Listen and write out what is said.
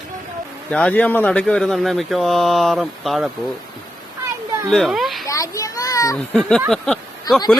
രാജിയമ്മ നടുക്ക് വരുന്നുണ്ടെങ്കിൽ മിക്കവാറും താഴെ പോവും, ഇല്ലയോ?